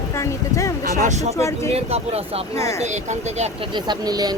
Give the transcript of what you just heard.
আপনারা নিতে চাই আমাদের আমার শপে দুনিয়ার কাপড় আছে, আপনি হয়তো এখান থেকে একটা ড্রেস আপনি নেন।